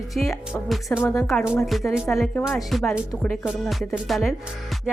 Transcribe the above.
मिक्सरमधून काढून घातली तरी चालेल किंवा अशी बारीक तुकडे करून घातले तरी चालेल.